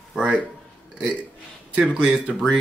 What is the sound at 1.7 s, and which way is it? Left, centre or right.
Speech, centre.